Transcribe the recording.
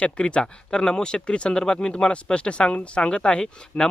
शेतकरीचा. तर नमो शेतकरी संदर्भात मी तुम्हाला स्पष्ट सांगत आहे.